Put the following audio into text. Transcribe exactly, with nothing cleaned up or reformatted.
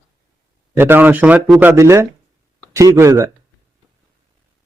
এটা অনেক সময় টুকা দিলে ঠিক হয়ে যায়।